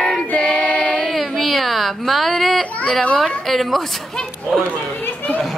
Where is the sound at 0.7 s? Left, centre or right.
Centre.